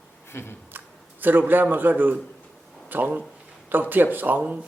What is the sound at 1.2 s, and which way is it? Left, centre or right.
Speech, right.